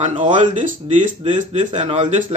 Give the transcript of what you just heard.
And all this, this, this, this and all this.